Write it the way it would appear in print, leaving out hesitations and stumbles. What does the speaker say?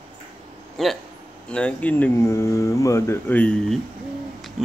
ណាគីនឹងមកទៅអី។